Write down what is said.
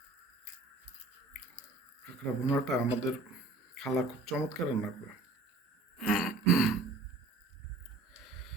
কাঁকড়া ভুনাটা আমাদের খালা খুব চমৎকার রান্না করে।